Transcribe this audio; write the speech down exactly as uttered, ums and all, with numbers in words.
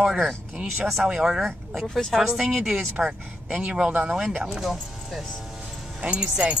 Order. Can you show us how we order? Like, first Rufus, how do- thing you do is park, then you roll down the window. You go. This. And you say,